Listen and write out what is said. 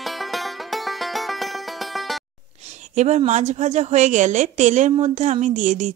এবার মাছ ভাজা হয়ে গেলে তেলের মধ্যে আমি দিয়ে দিচ্ছি।